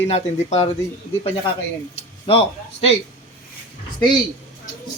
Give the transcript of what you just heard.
Natin, di pa niya kakainin. No, stay. Stay.